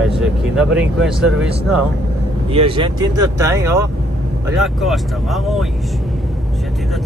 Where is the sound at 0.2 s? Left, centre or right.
Centre.